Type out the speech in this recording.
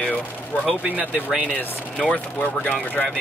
We're hoping that the rain is north of where we're going. We're driving.